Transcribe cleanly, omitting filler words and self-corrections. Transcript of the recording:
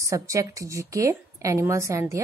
Subject GK, animals and their